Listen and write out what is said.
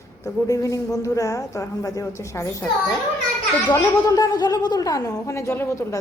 তো good evening বন্ধুরা, তো এখন বাজে হচ্ছে 7:30। তো জলের বোতলটা আনো, জলের বোতলটা আনো, ওখানে জলের বোতলটা।